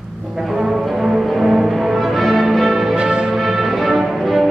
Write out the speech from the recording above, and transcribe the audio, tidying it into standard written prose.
(no speech)